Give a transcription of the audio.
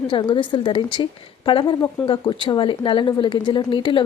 రంగు దుస్తులు ధరించి పడమర ముఖంగా కూర్చోవాలి. నల్ల నువ్వుల గింజలు నీటిలో.